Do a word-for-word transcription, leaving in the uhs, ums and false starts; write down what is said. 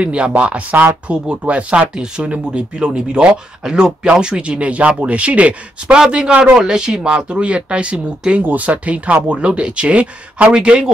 နေရာမှာအစားထိုးဖို့အတွက်စတင်ဆွေးနွေးမှုတွေပြုလုပ်နေပြီးတော့အလွတ်ပြောင်းရွှေ့ခြင်းနဲ့ရဖို့လည်းရှိတယ်။စပါအသင်းကတော့လက်ရှိမှာသူတို့ရဲ့တိုက်စစ်မှူးကိန်းကိုဆက်ထိန်းထားဖို့လုပ်တဲ့အချိန် Harry Kane ကို